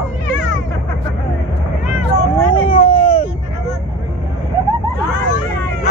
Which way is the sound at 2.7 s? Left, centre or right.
Centre.